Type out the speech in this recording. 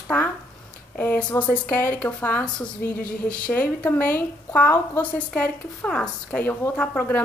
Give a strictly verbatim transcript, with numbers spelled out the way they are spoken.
Tá? É, se vocês querem que eu faça os vídeos de recheio e também qual que vocês querem que eu faça, que aí eu vou estar programando.